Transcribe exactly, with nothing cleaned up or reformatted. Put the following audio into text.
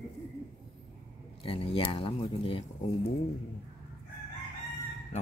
Cây này già lắm rồi chú chị, u bú.